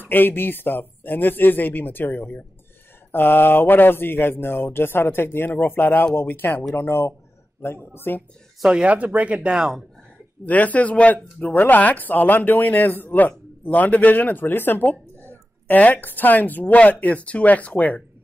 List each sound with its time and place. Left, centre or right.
0.0 s speech: left
8.6 s speech: centre
10.4 s speech: left